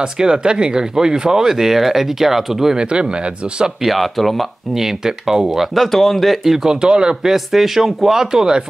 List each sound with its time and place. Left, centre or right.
0.0 s speech: right
2.8 s speech: right
3.8 s speech: centre
4.7 s speech: centre
5.9 s speech: centre
6.8 s speech: right
7.2 s speech: centre